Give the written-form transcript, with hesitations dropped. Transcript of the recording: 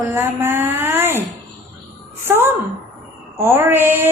ลไม้ ส้ม Orange.